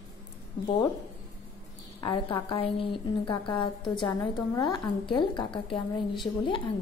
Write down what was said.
Board. আর কাকা, কাকা তো জানোই তোমরা, আঙ্কেল। কাকাকে আমরা ইংলিশে বলি।